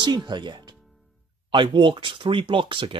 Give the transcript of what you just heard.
Seen her yet. I walked 3 blocks again.